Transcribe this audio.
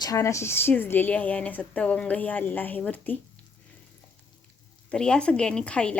छान अशी शिजलेली आहे आणि असं तवंगही आलेला आहे वरती. तर या सगळ्यांनी खायला.